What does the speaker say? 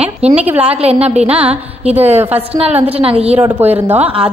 இன்னைக்கு விளாக்ல என்ன அப்படின்னா, இது ஃபர்ஸ்ட் நாள் வந்துட்டு நாங்கள் ஈரோடு போயிருந்தோம்.